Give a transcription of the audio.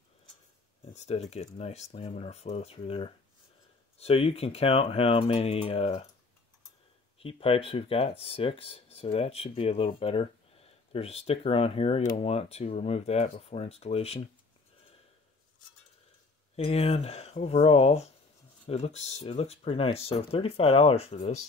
instead of getting nice laminar flow through there. So you can count how many heat pipes we've got, 6. So that should be a little better. There's a sticker on here. You'll want to remove that before installation. And overall, it looks pretty nice. So $35 for this.